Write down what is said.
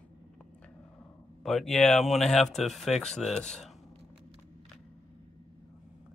But yeah, I'm gonna have to fix this.